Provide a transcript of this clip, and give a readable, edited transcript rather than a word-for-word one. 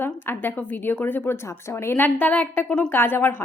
আর দেখো ভিডিও করেছে পুরো ঝাপসা, মানে এনার দ্বারা একটা কোনো কাজ আমার হয়।